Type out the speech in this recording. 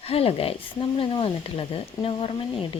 Hello guys, നമ്മളിന്ന് വന്നിട്ടുള്ളത് Norman.